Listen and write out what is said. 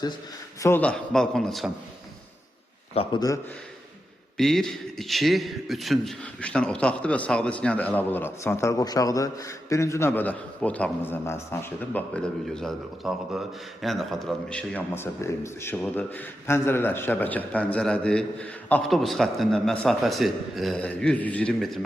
Solda balkonla çıxan qapıdır. 1, 2, 3 dənə otaqdır və sağda isə yenə də əlavə olaraq sanitar qovşağıdır. Birinci növbədə bu otağımızla mən sizi tanış edim. Bax, belə bir gözəl bir otaqdır. Yəni də xatırladım, işıq yanmasa belə evimiz işıqlıdır. Pəncərələr şəbəkə pəncərədir. Avtobus xəttindən məsafəsi 100-120 metr.